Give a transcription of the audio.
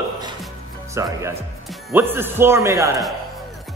Sorry guys. What's this floor made out of?